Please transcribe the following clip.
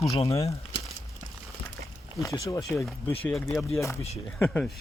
Kurzone. Ucieszyła się jakby się, jak diabli, jakby się.